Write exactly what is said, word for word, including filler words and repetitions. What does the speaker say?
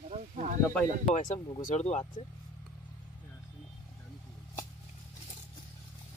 डब्बा हिला ऐसा घुसड़ दूँ हाथ से।